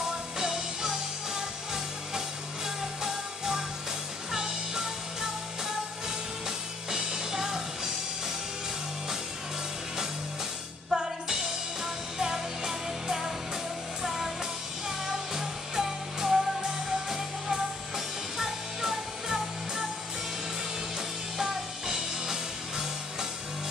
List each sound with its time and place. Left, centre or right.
0.4 s music: centre
6.4 s music: centre
10.9 s music: right
21.4 s music: centre